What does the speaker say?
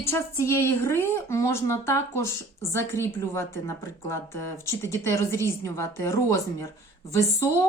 Під час цієї гри можна також закріплювати, наприклад, вчити дітей розрізнювати розмір високий.